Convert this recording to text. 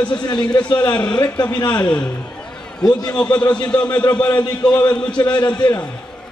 En el ingreso a la recta final. Últimos 400 metros para el disco, va a haber lucha en la delantera.